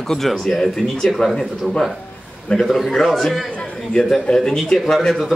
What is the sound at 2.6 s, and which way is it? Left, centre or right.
Speech, centre.